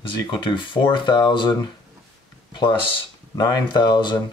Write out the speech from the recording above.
Is equal to 4,000 plus 9,000.